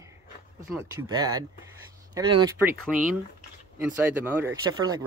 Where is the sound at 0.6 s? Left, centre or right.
Centre.